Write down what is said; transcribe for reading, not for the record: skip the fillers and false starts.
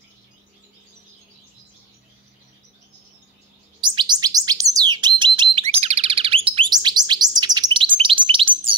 (no speech)